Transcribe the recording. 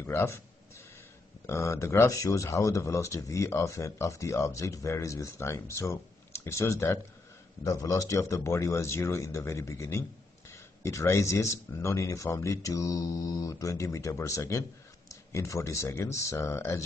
Graph. The graph shows how the velocity v of the object varies with time. So it shows that the velocity of the body was 0 in the very beginning. It rises non-uniformly to 20 meter per second in 40 seconds. As